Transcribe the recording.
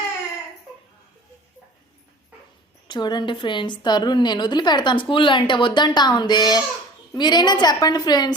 చూడండి ఫ్రెండ్స్, తరుణ్ నేను వదిలిపెడతాను స్కూల్లో అంటే వద్దంటా ఉంది. మీరైనా చెప్పండి ఫ్రెండ్స్.